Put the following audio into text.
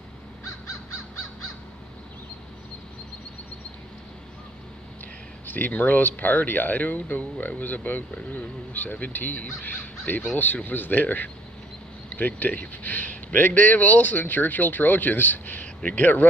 Steve Merlo's party, I don't know. I was about 17. Dave Olson was there. Big Dave. Big Dave Olson, Churchill Trojans. You get run.